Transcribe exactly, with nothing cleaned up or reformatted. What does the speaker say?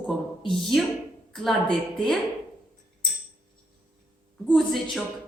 Й кладете гудзичок.